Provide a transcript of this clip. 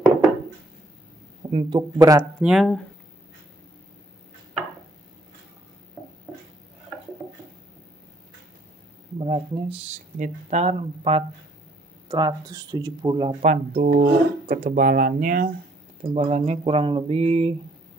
Untuk beratnya sekitar 478. Untuk ketebalannya kurang lebih